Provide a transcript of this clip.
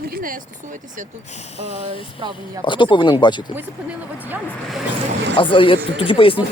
Не стосуєтеся тут справи ніякої. А хто повинен бачити? Ми зупинили водія, ми спілкуємося з водієм. А тоді поясніть.